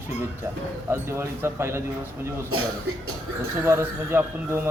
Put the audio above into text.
शुभेच्छा. आज दिवाळीचा पहिला दिवस म्हणजे वसुबारस. वसुबारस म्हणजे आपण गोमाता.